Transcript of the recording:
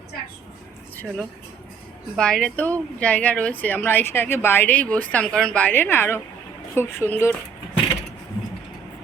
চলো, বাইরে তো জায়গা রয়েছে। আমরা এসে আগে বাইরেই বসতাম, কারণ বাইরে না আরও খুব সুন্দর।